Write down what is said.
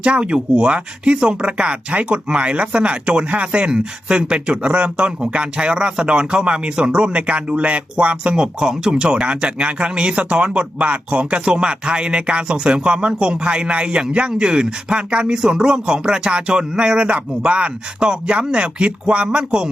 เจ้าอยู่หัว ที่ทรงประกาศใช้กฎหมายลักษณะโจร5เส้น ซึ่งเป็นจุดเริ่มต้นของการใช้ราษฎรเข้ามามีส่วนร่วมในการดูแลความสงบของชุมชน การจัดงานครั้งนี้สะท้อนบทบาทของกระทรวงมหาดไทยในการส่งเสริมความมั่นคงภายในอย่างยั่งยืน ผ่านการมีส่วนร่วมของประชาชนในระดับหมู่บ้าน ตอกย้ำแนวคิดความมั่นคง